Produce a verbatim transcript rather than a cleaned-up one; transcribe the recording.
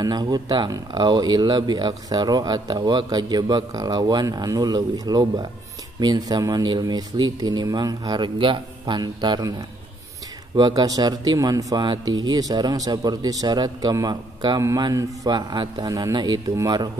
Hutang au illa bi aktsara atawa kajaba kalawan anu leuwih loba min samanil misli tinimang harga pantarna. Wa kasarti manfaatihi sareng saperti syarat kamanfaatanana itu marhun.